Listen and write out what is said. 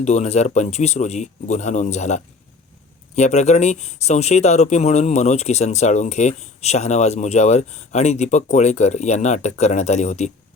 2025 रोजी गुन्हा नोंद झाला. या प्रकरणी संशयित आरोपी म्हणून मनोज किसन साळुंखे, शहानवाज मुजावर आणि दीपक कोळेकर यांना अटक करण्यात आली होती.